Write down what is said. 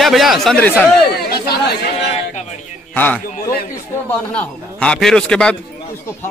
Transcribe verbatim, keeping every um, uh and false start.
भैया संतरी संत। हाँ तो इसको बांधना होगा। हाँ, फिर उसके बाद इसको।